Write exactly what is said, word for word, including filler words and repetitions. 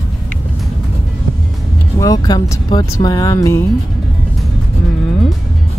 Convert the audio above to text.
Welcome to Port Miami. Mm.